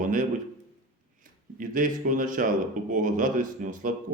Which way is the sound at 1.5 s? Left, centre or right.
Right.